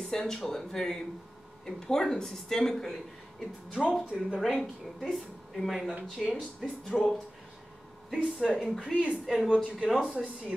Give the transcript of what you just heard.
Essential and very important systemically, it dropped in the ranking. This remained unchanged, this dropped, this increased, and what you can also see